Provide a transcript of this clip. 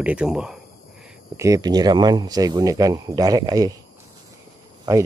Dia tumbuh. Okey, penyiraman saya gunakan direct air. Air.